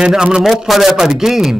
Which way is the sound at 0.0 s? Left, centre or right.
Centre.